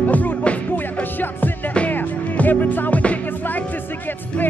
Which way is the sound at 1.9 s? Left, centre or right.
Left.